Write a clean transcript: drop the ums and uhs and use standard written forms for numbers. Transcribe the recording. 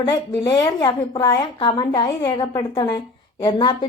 വിലയേറിയ അഭിപ്രായം കമൻറ്റായി രേഖപ്പെടുത്തണേ. എന്നാൽ.